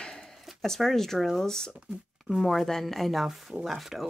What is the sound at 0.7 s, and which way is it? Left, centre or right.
Speech, centre.